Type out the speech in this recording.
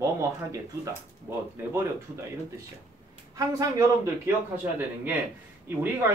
뭐뭐 하게 두다, 뭐 내버려 두다 이런 뜻이야. 항상 여러분들 기억하셔야 되는 게 이 우리가